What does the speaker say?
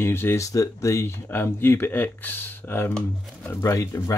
News is that the uBITX